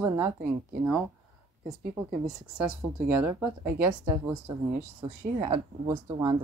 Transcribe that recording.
Nothing, you know, because people can be successful together. But I guess that was the lineage. So she was the one.